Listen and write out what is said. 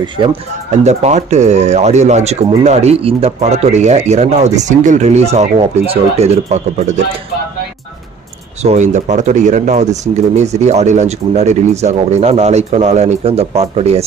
விஷயம். அந்த பாட்டு ஆடியோ லான்ச்சுக்கு முன்னாடி இந்த படத்துடைய இரண்டாவது சிங்கிள் ரிலீஸ் ஆகும் அப்படின்னு சொல்லிட்டு எதிர்பார்க்கப்படுது. ஸோ இந்த படத்தோட இரண்டாவது சிங்கிளுமே சரி ஆடியோ லான்ச்சுக்கு முன்னாடி ரிலீஸ் ஆகும் அப்படின்னா நாளைக்கோ நாளான்னைக்கோ இந்த பாட்டுடைய